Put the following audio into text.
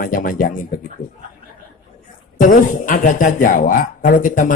Manjang-manjangin begitu. Terus ada cat Jawa, kalau kita